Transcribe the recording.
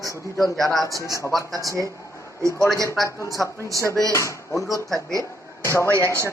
সুধীজন যারা আছে সবার কাছে এই কলেজের প্রাক্তন ছাত্র হিসেবে অনুরোধ থাকবে, সবাই একসাথে।